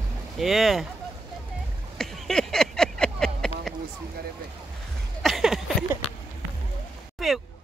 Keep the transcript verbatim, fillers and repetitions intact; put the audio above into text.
Yeah. Mongoose finger them.